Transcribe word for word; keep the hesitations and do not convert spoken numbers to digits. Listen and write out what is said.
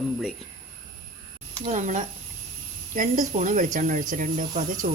പുളി. അപ്പോൾ നമ്മൾ രണ്ട് സ്പൂണ് വെളിച്ചെണ്ണ ഒഴിച്ചിട്ടുണ്ട്. അപ്പോൾ അത് ചൂട്.